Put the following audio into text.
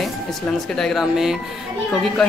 इस लंग्स के डायग्राम में, क्योंकि कहीं।